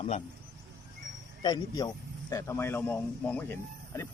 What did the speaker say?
ลัง ใกล้นิดเดียว แต่ทำไมเรามองไม่เห็น อันนี้